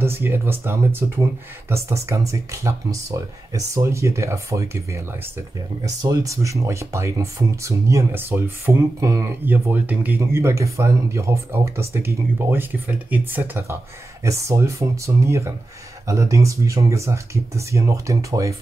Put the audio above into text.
Hier etwas damit zu tun, dass das Ganze klappen soll. Es soll hier der Erfolg gewährleistet werden. Es soll zwischen euch beiden funktionieren. Es soll funken. Ihr wollt dem Gegenüber gefallen und ihr hofft auch, dass der Gegenüber euch gefällt, etc. Es soll funktionieren. Allerdings, wie schon gesagt, gibt es hier noch den Teufel.